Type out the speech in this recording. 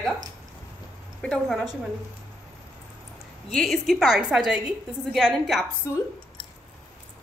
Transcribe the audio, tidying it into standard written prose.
बेटा उठाना शिवानी। ये इसकी पैंट्स आ जाएगी। This is again in capsule.